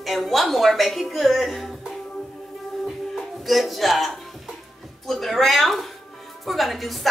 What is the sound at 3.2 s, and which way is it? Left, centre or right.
Speech, centre.